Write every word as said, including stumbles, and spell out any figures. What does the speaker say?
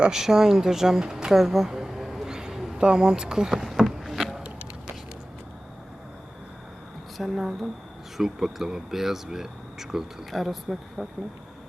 Aşağı indireceğim galiba. Daha mantıklı. Sen ne aldın? Soğuk baklava, beyaz ve çikolatalı. Arasındaki fark ne?